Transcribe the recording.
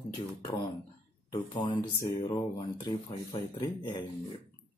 Deuteron 2.013553 AMU.